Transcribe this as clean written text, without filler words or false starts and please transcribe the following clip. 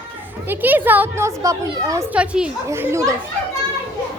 Який заодно з бабою з тьотєю Людою.